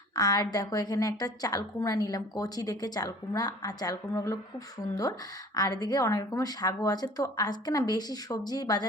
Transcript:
আর দেখো এখানে একটা চাল কুমড়া নিলাম, কচি দেখে চাল কুমড়া। আর চাল কুমড়াগুলো খুব সুন্দর। আর এদিকে অনেক রকমের শাকও আছে। তো আজকে না বেশি সবজি বাজার।